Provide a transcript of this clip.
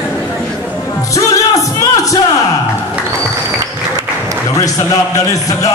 Julius Macha. Dar es Salaam, Dar es Salaam.